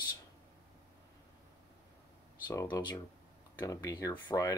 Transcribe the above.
So those are going to be here Friday.